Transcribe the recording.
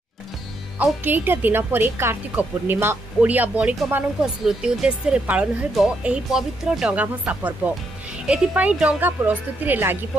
ଆଉ କେଇଟା ଦିନ ପରେ କାର୍ତ୍ତିକ ପୂର୍ଣ୍ଣିମା। ଓଡ଼ିଆ ବଣିକମାନଙ୍କ ସ୍ମୃତି ଉଦ୍ଦେଶ୍ୟରେ ପାଳନ ହେବ ଏହି ପବିତ୍ର ଡଙ୍ଗାଭସା ପର୍ବ। ଏଥିପାଇଁ ଡଙ୍ଗା ପ୍ରସ୍ତୁତିରେ ଲାଗି।